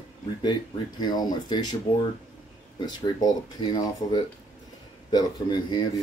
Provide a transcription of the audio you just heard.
Repaint all my fascia board. Gonna scrape all the paint off of it. That'll come in handy.